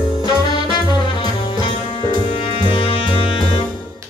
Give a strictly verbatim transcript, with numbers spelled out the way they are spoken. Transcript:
(no speech)